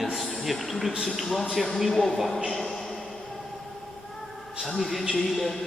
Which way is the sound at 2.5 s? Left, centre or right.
Centre.